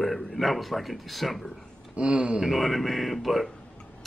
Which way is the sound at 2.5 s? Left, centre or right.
Centre.